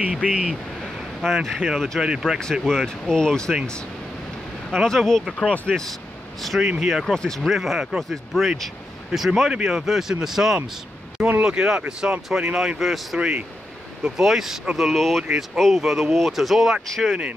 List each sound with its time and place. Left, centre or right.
0.1 s speech: centre
1.2 s speech: centre
2.4 s speech: centre
4.6 s speech: centre
5.7 s speech: centre
6.4 s speech: centre
13.2 s speech: right
14.0 s speech: centre
17.1 s speech: centre